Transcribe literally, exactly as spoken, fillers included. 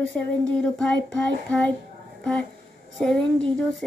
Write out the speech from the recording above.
Seven zero five five five five seven zero.